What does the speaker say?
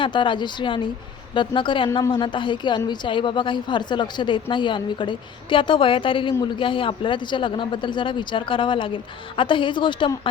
आता राजश्री आणि रत्नाकर यांना म्हणत आहे की अन्वीचे आई-बाबा काही फारसं लक्ष देत नाही अन्वीकडे. ती आता वयात आलेली मुलगी आहे, आपल्याला तिच्या लग्नाबद्दल जरा विचार करावा लागेल. आता हेच गोष्ट.